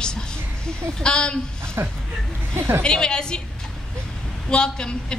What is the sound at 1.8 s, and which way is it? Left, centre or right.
A woman's voice, right.